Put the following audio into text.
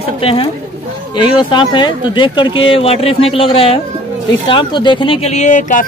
सकते हैं यही वो सांप है। तो देख करके वाटर स्नेक लग रहा है। तो इस सांप को देखने के लिए काफी।